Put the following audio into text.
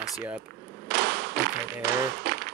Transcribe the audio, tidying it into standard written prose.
Mess you up. Okay, there.